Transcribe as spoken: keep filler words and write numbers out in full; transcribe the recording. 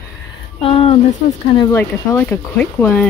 Oh, this was kind of like, I felt like a quick one.